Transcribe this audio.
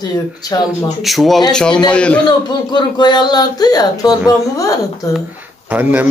Diyor çalma. Çuval çalma yeli. Eskiden bunu bulguru koyarlardı ya, torba mı vardı? Annem.